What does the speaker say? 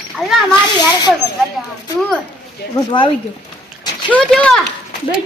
અલ્લા, મારી યાર કોઈ બધા તું. બધું આવી ગયો. શું થયું? બે.